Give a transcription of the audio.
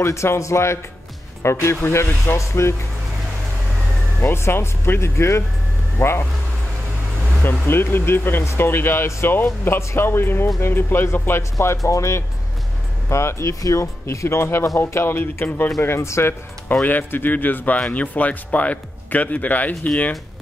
It sounds like. Okay, if we have exhaust leak, well, sounds pretty good. Wow, completely different story, guys. So that's how we removed and replaced the Flexpipe on it. If you don't have a whole catalytic converter and set, all you have to do is just buy a new flex pipe, cut it right here.